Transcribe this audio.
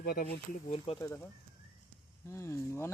পাতা বলছিল, গোল পাতা দেখো। অনেক।